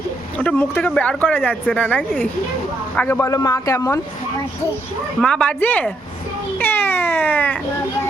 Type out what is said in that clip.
ওটা মুখ থেকে বের করা যাচ্ছে না নাকি? আগে বলো মা কেমন? মা বাজে? হ্যাঁ।